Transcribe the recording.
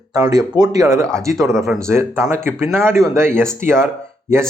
தன்னுடைய போட்டியாளர் அஜித்தோட ரெஃபரன்ஸு, தனக்கு பின்னாடி வந்த எஸ்டிஆர், எஸ்.